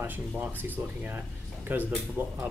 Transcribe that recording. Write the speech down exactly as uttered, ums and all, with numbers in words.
Flashing box he's looking at because of the uh,